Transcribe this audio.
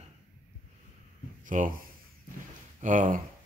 So,